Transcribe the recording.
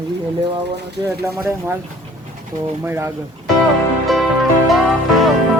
લેવા આવવાનો છે એટલા માટે માલ. તો મળે આગળ.